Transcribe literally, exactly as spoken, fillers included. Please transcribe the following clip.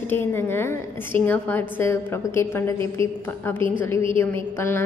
இருந்தாங்க string of ஹார்ட்ஸு propagate பண்ணுறது எப்படி அப்படின்னு சொல்லி வீடியோ மேக் பண்ணலாம்.